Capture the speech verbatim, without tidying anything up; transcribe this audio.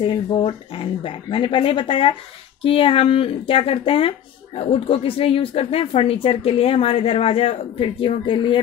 Boat and bed. मैंने पहले ही बताया कि हम क्या करते हैं, वुड को किस लिए यूज़ करते हैं, फर्नीचर के लिए, हमारे दरवाज़ा खिड़कियों के लिए।